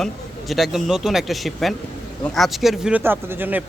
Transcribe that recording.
যেটা একদম নতুন একটা শিপমেন্ট। এবং আজকের ভিডিওতে আপনাদের জন্য।